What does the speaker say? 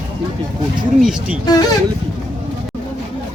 কুলফি প্রচুর মিষ্টি কুলফি।